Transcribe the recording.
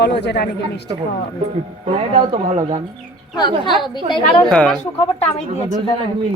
বলো যে রানীকে মিষ্টি খাওয়াবে। হ্যাঁ, এটাও তো ভালো গান। কারণ তোমার সুখবরটা আমি দিয়েছি। দুজনে মিলে।